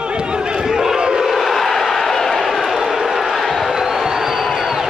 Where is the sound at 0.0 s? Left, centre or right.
Right.